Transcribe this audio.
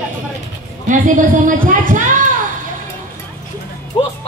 Masih bersama Caca.